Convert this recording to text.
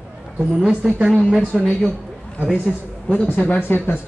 Como no estoy tan inmerso en ello, a veces puedo observar ciertas